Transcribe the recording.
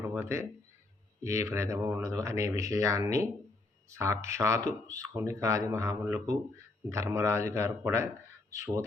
పోతే ఏ ఫలితము ఉండదు అనే విషయాన్ని సాక్షాత్తు శౌనకాది మహామునులకు ధర్మరాజు గారు కూడా సూత.